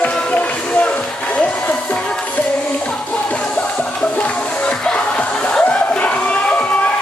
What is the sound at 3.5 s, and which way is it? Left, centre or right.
Music, centre.